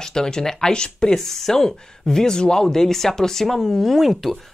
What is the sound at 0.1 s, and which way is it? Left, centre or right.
Speech, centre.